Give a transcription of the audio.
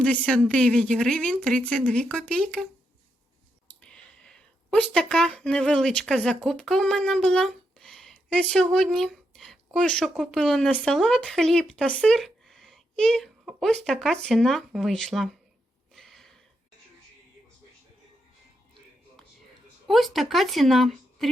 79 гривень 32 копійки. Ось така невеличка закупка у мене була сьогодні. Кое-що купила на салат, хліб та сир. І ось така ціна вийшла. Ось така ціна.